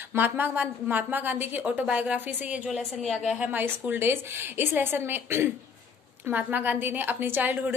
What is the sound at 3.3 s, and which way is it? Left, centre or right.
A woman's voice, right.